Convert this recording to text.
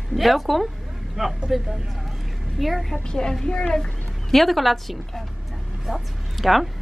Welkom. Ja. Op dit band. Hier heb je een heerlijk... Die had ik al laten zien. Dat. Ja.